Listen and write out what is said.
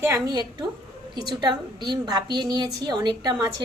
আমি একটু কিছুটা ডিম ভাপিয়ে নিয়েছি, অনেকটা মাছের।